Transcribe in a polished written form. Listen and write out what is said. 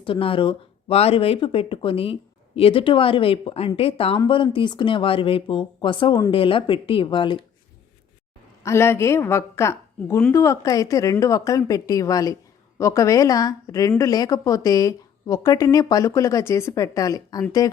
ఇస్తున్నారో వారి వైపు పెట్టుకొని ఎదుటి వారి వైపు అంటే తాంబూలం తీసుకునే వారి వైపు కొస ఉండేలా పెట్టి ఇవ్వాలి. అలాగే వక్క, గుండు వక్క అయితే 2 వక్కలను పెట్టి ఇవ్వాలి. ఒకవేళ 2 లేకపోతే ఒకటినే పలుకులుగా చేసి పెట్టాలి. అంతే.